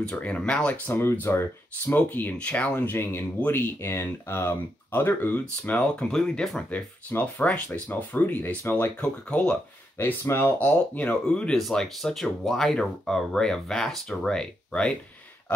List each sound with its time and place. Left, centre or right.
0.0 s speech: centre
0.9 s speech: left; by 6.6 s centre
6.7 s speech: left
9.0 s speech: centre
9.9 s speech: left